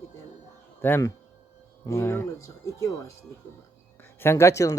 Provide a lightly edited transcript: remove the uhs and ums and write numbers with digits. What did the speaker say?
Giderler. Değil mi? Vay. İyi olacak. İki başlı iki baş. Sen kaç yılında